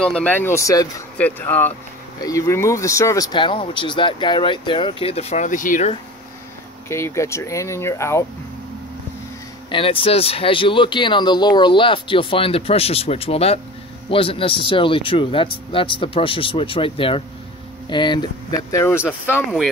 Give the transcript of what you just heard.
And the manual said that you remove the service panel, which is that guy right there, okay, the front of the heater. Okay, you've got your in and your out. And it says, as you look in on the lower left, you'll find the pressure switch. Well, that wasn't necessarily true. That's the pressure switch right there. And that there was a thumb wheel.